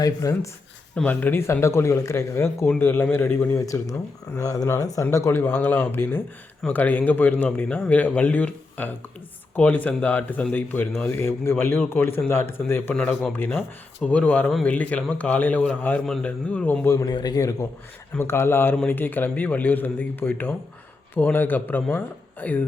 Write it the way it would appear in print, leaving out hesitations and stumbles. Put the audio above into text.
Hi friends, நம்ம already சண்டைக்கோழி வளர்க்குறதுக்காக கூண்டு எல்லாமே ரெடி பண்ணி வச்சுருந்தோம். அதனால் சண்டைக்கோழி வாங்கலாம் அப்படின்னு நம்ம கடை எங்கே போயிருந்தோம் அப்படின்னா வள்ளியூர் கோழி சந்தை ஆட்டு சந்தைக்கு போயிருந்தோம். அது எங்கே வள்ளியூர் கோழி சந்தை ஆட்டு சந்தை எப்போ நடக்கும் அப்படின்னா ஒவ்வொரு வாரமும் வெள்ளிக்கிழமை காலையில் ஒரு 6 மணிலேருந்து ஒரு 9 மணி வரைக்கும் இருக்கும். நம்ம காலைல 6 மணிக்கே கிளம்பி வள்ளியூர் சந்தைக்கு போயிட்டோம். போனதுக்கப்புறமா இது.